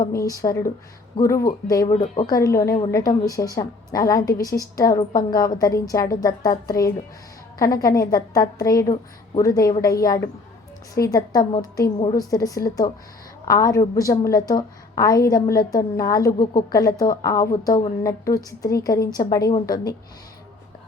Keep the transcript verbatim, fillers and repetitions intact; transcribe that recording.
ఈశ్వరుడు, గురువు, దేవుడు ఒకరిలోనే ఉండటం విశేషం. అలాంటి విశిష్ట రూపంగా అవతరించాడు దత్తాత్రేయుడు. కనుకనే దత్తాత్రేయుడు గురుదేవుడయ్యాడు. శ్రీదత్తమూర్తి మూడు శిరస్సులతో, ఆరు భుజములతో, ఆయుధములతో, నాలుగు కుక్కలతో, ఆవుతో ఉన్నట్టు చిత్రీకరించబడి ఉంటుంది.